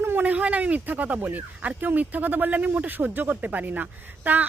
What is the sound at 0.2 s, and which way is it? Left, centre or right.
Speech, right.